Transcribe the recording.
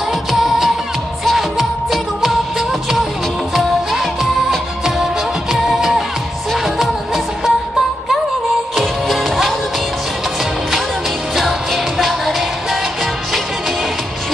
세상에 뜨거워도 좋으니 더 높게 더 높게 숨어도 넌 내 손바닥 아니니. 깊은 어둠이 짙은 구름이 더 긴 밤 아래 널 감출 테니.